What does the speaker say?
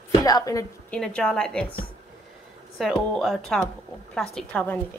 Fill it up in a jar like this, so, or a tub, or plastic tub, anything.